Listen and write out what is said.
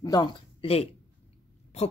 Donc les.